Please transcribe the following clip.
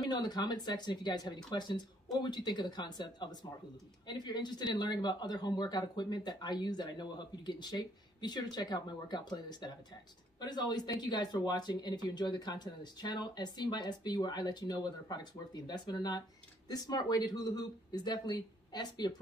Let me know in the comment section if you guys have any questions or what you think of the concept of a smart hula hoop. And if you're interested in learning about other home workout equipment that I use that I know will help you to get in shape, be sure to check out my workout playlist that I've attached. But as always, thank you guys for watching, and if you enjoy the content on this channel, as seen by SB, where I let you know whether a product's worth the investment or not, this smart weighted hula hoop is definitely SB approved.